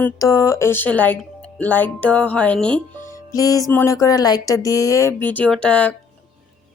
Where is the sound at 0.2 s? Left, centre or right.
Left; by 2.8 s centre.